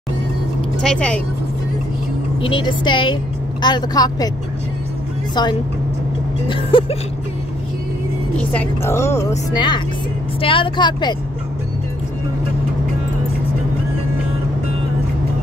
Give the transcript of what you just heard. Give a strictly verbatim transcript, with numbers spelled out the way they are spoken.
Tay Tay, you need to stay out of the cockpit, son. He's like, oh, snacks. Stay out of the cockpit.